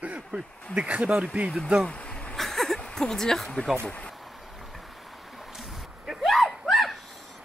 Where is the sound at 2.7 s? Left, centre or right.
Centre.